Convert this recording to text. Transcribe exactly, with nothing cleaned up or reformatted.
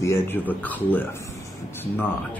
The edge of a cliff. It's not.